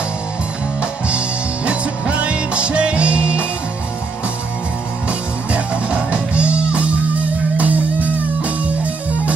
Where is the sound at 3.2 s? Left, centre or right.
Left.